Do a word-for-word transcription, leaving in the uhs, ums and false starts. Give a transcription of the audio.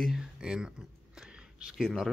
In Skinnari.